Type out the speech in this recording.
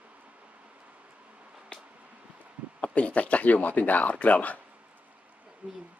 អត់ទិញចាស់ចាស់យកមកទិញតែអត់ក្រប មាន។